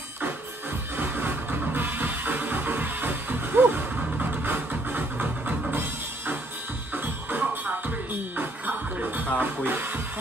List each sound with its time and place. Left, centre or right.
0.9 s music: right
6.9 s music: right